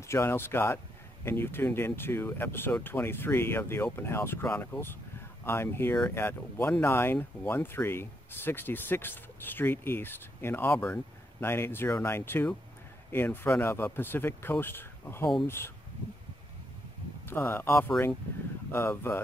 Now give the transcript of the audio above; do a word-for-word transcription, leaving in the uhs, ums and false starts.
John L. Scott, and you've tuned into episode twenty-three of the Open House Chronicles. I'm here at one nine one three sixty-sixth Street East in Auburn, nine eight zero nine two, in front of a Pacific Coast Homes uh, offering of uh,